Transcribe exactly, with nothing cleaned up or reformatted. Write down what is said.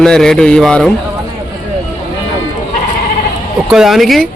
ఉన్నాయి రేటు ఈ వారం ఒక్కదానికి.